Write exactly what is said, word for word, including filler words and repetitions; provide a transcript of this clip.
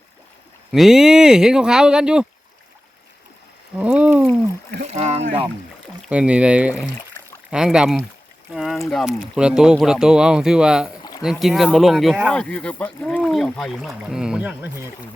นี่เห็นขาวๆกันอยู่ โอ้ หางด เพิ่นนี่ได้หางด ำหางดำ พุระโตพุระโตเอาถือว่ายังกินกันบ่ลงอยู่ โอ้ยคือกับเกี่ยวไผ่มากมันมันย่างและแหกู